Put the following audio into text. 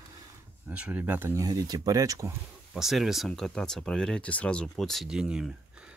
Так что, ребята, не горите парячку. По сервисам кататься, проверяйте сразу под сиденьями.